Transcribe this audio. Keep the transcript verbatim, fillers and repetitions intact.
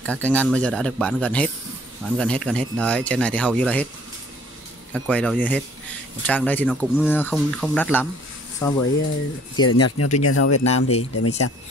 Các cái ngăn bây giờ đã được bán gần hết, bán gần hết, gần hết. Đấy, trên này thì hầu như là hết. Các quầy đầu như hết. Khẩu trang đây thì nó cũng không không đắt lắm so với tiền ở Nhật, nhưng tuy nhiên so với Việt Nam thì để mình xem.